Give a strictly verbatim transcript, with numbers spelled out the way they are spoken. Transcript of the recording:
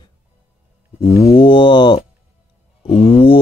Whoa. Whoa.